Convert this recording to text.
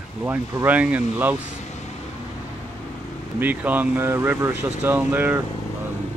Luang Prabang in Laos. The Mekong River is just down there.